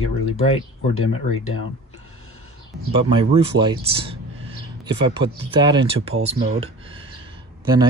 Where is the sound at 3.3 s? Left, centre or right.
Centre.